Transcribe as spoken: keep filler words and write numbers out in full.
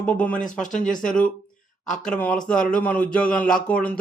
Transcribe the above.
సబబని స్పష్టం చేశారు. అక్రమ వలసదారులు మన ఉద్యోగాలను లాక్కోవడంతో.